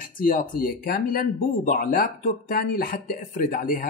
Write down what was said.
الاحتياطية كاملا بوضع لابتوب تاني لحتى أفرد عليها.